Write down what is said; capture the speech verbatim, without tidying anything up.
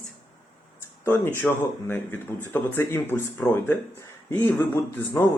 То нічого не відбудеться. Тобто цей імпульс пройде, і ви будете знову.